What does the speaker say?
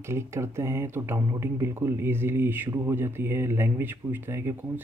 Click करते हैं तो डाउनलोडिंग बिल्कुल इजीली शुरू हो जाती है। लैंग्वेज पूछता है कि कौन सी।